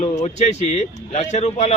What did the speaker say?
వచ్చేసి 1,00,000 రూపాయల.